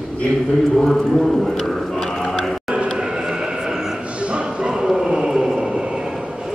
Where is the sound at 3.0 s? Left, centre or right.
Centre.